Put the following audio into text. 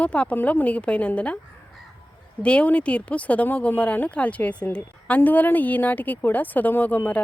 పాపంలో మునిగిపోయినందున దేవుని తీర్పు సొదొమ గొమొర్రాను కాల్చివేసింది. అందువలన ఈనాటికి కూడా సొదొమ గొమొర్రా.